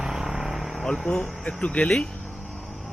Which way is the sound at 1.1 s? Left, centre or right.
Centre.